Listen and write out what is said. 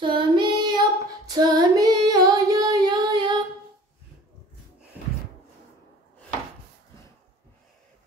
Turn me up, turn me up, yeah, yeah, yeah.